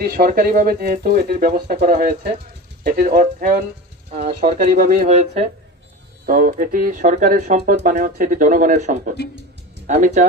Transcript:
সরকারিভাবে যেহেতু এটির ব্যবস্থা করা হয়েছে, এটির অর্থায়ন সরকারিভাবেই হয়েছে, তো এটি সরকারের সম্পদ মানে হচ্ছে এটি জনগণের সম্পদ। আমি চাই।